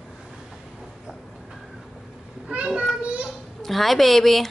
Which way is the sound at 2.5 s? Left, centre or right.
Right.